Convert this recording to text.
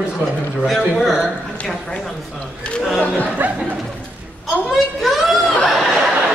About him directing? There were. I got right on the phone. Oh my God!